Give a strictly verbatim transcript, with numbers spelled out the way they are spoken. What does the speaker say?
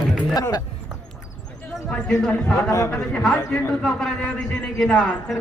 पाच चेंडू आणि सहा धावा. कदाचित हा चेंडू चौकाराच्या दिशेने गेला तर.